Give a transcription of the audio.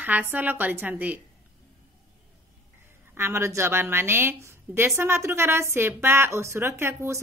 ହାସଲ କରିଛନ୍ତି। ଆମର ଯବାନମାନେ ଦେଶ ମାତୃକାର ସେବା ଓ ସୁରକ୍ଷାକୁ।